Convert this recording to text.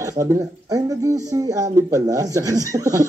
Sabi na, ay, naging si Ami pala.